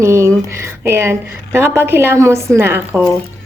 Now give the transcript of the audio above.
Ayan, nakapaghilamos na ako.